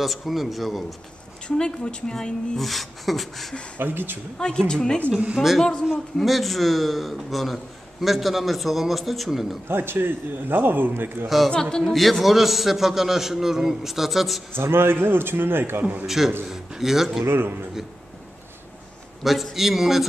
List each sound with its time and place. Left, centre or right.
0.0 s a man's voice: centre
1.6 s a man's voice: centre
3.7 s speech: right
4.4 s a woman's voice: centre
6.1 s a man's voice: centre
9.7 s speech: right
11.2 s a man's voice: centre
14.5 s speech: right
15.8 s a man's voice: right
16.4 s a man's voice: centre
17.2 s speech: right
19.2 s a man's voice: centre